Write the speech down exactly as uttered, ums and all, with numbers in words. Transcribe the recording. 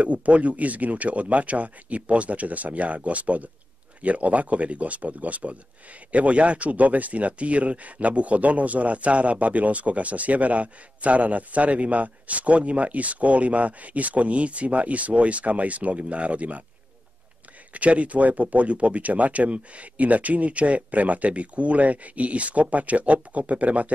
U polju izginuće od mača i poznaće da sam ja Gospod. Jer ovako veli Gospod, Gospod. Evo ja ću dovesti na Tir Nabuhodonozora, cara Babilonskoga sa sjevera, cara nad carevima, s konjima i s kolima, i s konjicima i s vojskama i s mnogim narodima. Kćeri tvoje po polju pobiće mačem i načinit će prema tebi kule i iskopat će opkope prema tebi.